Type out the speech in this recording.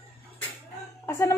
Asa naman?